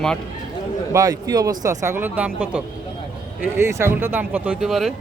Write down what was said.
মাঠ। ভাই কি অবস্থা, ছাগলের দাম কত? এই ছাগলটার দাম কত হইতে পারে?